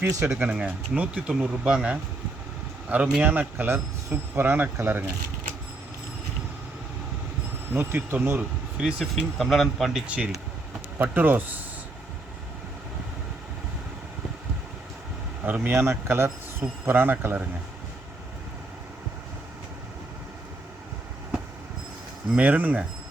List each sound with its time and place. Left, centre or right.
0.0 s speech: right
0.3 s speech: centre
3.2 s speech: right
7.7 s speech: right
8.8 s speech: centre
10.1 s speech: centre
10.9 s speech: right
15.4 s speech: right
22.3 s speech: centre